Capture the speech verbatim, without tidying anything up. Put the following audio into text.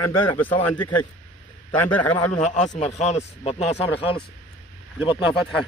امبارح، بس طبعا ديك هي بتاع امبارح يا جماعة لونها اسمر خالص، بطنها سمرة خالص، دي بطنها فاتحة.